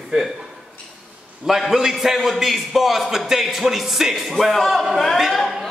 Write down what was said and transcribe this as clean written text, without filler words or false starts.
Fifth. Like Willie Taylor these bars for day 26. Well,